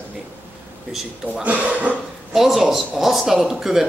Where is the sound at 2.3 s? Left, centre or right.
Centre.